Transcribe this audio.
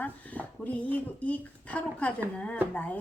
우리 이 타로 카드는 나의